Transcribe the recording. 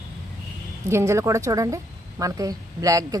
గింజలు కూడా చూడండి, మనకి బ్లాక్.